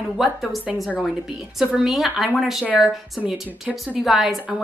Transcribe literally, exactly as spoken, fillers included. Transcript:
What those things are going to be. So for me, I wanna share some YouTube tips with you guys. I